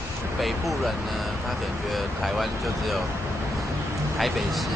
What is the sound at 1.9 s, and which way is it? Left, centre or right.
Speech, centre.